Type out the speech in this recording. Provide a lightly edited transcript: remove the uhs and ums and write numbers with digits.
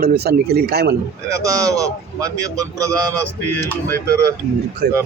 फडणवीसांनी केली, काय म्हणा? आणि आता माननीय पंतप्रधान असतील, नाहीतर